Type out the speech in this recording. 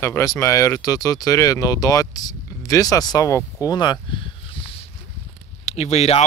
Ta prasme, ir tu turi naudot visą savo kūną.